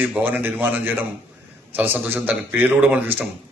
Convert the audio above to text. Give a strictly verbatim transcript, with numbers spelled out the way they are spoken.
భవన నిర్మాణం చేయడం చాలా సంతోషం. దాని పేరు కూడా మనం చూసినాం.